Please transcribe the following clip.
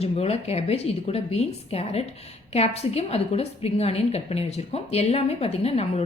போல் cabbage, இது கூட beans, carrot, capsicum, அது கூட spring onion cut பண்ணி வச்சுருக்கோம். எல்லாமே பார்த்திங்கன்னா நம்மளோட.